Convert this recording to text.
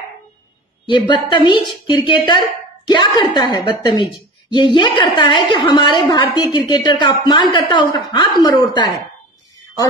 ये बदतमीज क्रिकेटर क्या करता है? बदतमीज ये करता है कि हमारे भारतीय क्रिकेटर का अपमान करता है, उसका हाथ मरोड़ता है। और।